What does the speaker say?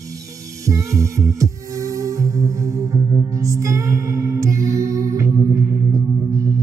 Stay down.